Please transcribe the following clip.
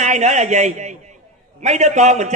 Hai nữa là gì? Mấy đứa con mình.